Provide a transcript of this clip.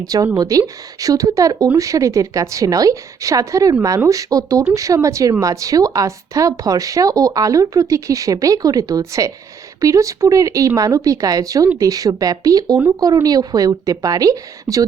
জন্মদিন শুধু তার অনুসারীদের কাছে নয়, সাধারণ মানুষ ও তরুণ সমাজের মাঝেও আস্থা, ভরসা ও আলোর প্রতীক হিসেবে গড়ে তুলছে। পিরোজপুরের এই মানবিক আয়োজন দেশব্যাপী অনুকরণীয় হয়ে উঠতে পারে।